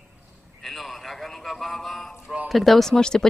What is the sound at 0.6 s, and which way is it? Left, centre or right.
A man's voice, centre.